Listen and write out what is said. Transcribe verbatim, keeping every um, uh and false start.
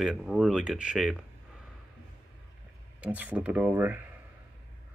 In really good shape. Let's flip it over.